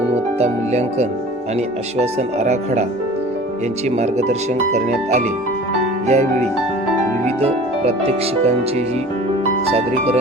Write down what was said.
गुणवत्ता मूल्यांकन आणि आश्वासन आराखडा यांचे मार्गदर्शन करण्यात आले. यावेळी विविध प्रात्यक्षिकांचेही सादरीकरण.